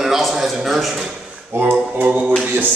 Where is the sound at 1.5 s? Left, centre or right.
Right.